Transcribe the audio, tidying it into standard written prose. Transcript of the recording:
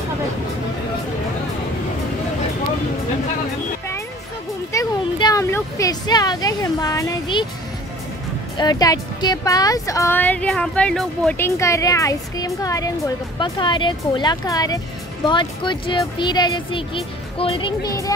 Friends, तो घूमते घूमते हम लोग फिर से आ गए हिंगवा नदी तट के पास और यहाँ पर लोग बोटिंग कर रहे हैं, आइसक्रीम खा रहे हैं, गोलगप्पा खा रहे हैं, कोला खा रहे हैं, बहुत कुछ पी रहे हैं, जैसे कि cold drink P रहे हैं।